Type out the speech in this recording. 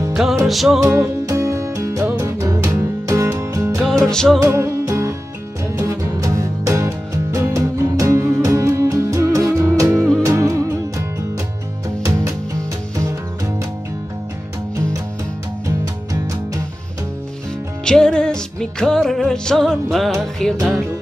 Corazón, oh, corazón. Tienes mi corazón, imaginario.